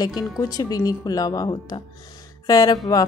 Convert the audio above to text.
लेकिन कुछ भी नहीं खुला हुआ होता। खैर अब।